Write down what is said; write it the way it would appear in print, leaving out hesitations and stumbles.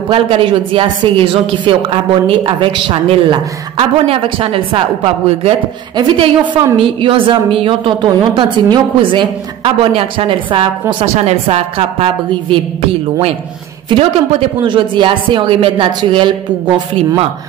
Pral gade jodi a se rezon ki fè w abòne avèk chanèl la. Abòne avèk chanèl sa ou pap regrèt. Envite yon fanmi, yon zanmi, yon tonton, yon tantin, yon kouzen abòne ak chanèl sa konsa chanèl sa kapab rive pi lwen. Videyo ke m pote pou nou jodi a se yon remèd natirèl pou gonfliman.